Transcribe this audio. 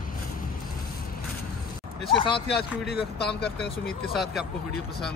इसके साथ ही आज की वीडियो का ख़त्म करते हैं, उस उम्मीद के साथ कि आपको वीडियो पसंद।